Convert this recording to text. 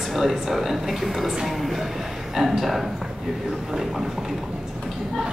Really. So, and thank you for listening, and you're really wonderful people. So thank you.